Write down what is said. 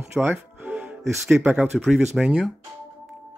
Drive. Escape back out to previous menu.